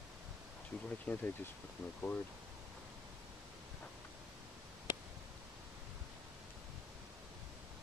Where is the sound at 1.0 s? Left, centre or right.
Left.